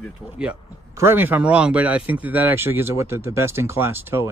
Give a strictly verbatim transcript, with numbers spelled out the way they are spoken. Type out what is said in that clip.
Yeah. Correct me if I'm wrong, but I think that that actually gives it what the, the best in class towing.